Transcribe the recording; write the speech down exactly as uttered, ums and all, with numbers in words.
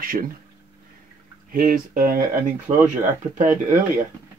Here's uh, an enclosure I prepared earlier.